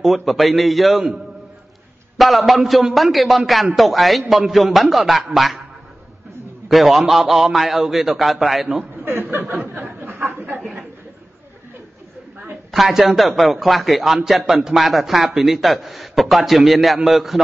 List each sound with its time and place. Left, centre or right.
0.0 s a man's voice: centre
2.1 s a man's voice: centre
6.7 s a man's voice: centre
8.9 s chuckle: right
9.6 s a sound: right
10.6 s a sound: centre
12.7 s a man's voice: centre